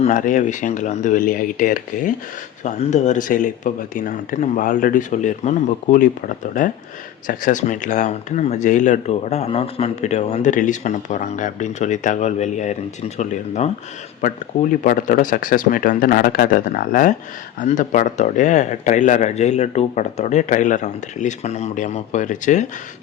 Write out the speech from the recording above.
நிறைய விஷயங்கள் வந்து வெளியாகிட்டே இருக்குது. ஸோ அந்த வரிசையில் இப்போ பார்த்தீங்கன்னா வந்துட்டு நம்ம ஆல்ரெடி சொல்லியிருப்போம், நம்ம கூலி படத்தோட சக்ஸஸ் மீட்டில் தான் வந்துட்டு நம்ம ஜெயிலர் 2ஓட அனௌன்ஸ்மெண்ட் வீடியோ வந்து ரிலீஸ் பண்ண போகிறாங்க அப்படின்னு சொல்லி தகவல் வெளியாயிருந்துச்சின்னு சொல்லியிருந்தோம். பட் கூலி படத்தோட சக்ஸஸ் மீட் வந்து நடக்காததுனால அந்த படத்தோடைய ட்ரைலரை, ஜெயிலர் 2 படத்தோடைய ட்ரைலரை வந்து ரிலீஸ் பண்ண முடியாமல் போயிடுச்சு.